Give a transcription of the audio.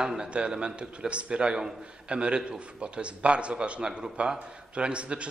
Te elementy, które wspierają emerytów, bo to jest bardzo ważna grupa, która niestety przez